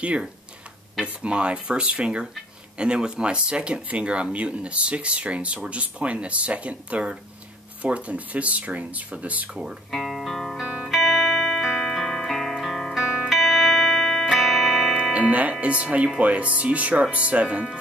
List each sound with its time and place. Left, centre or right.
1.0 s speech: right
9.8 s speech: centre
10.3 s music: centre
10.6 s music: centre
15.1 s music: right
15.6 s speech: right